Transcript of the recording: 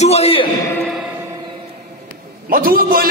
Chu ahi. Mathu a buai.